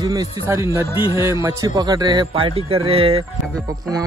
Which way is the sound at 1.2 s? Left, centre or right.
Centre.